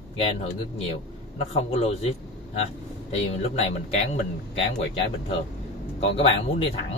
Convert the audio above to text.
Gây ảnh hưởng rất nhiều, nó không có logic ha. Thì lúc này mình cán quẹo trái bình thường. Còn các bạn muốn đi thẳng.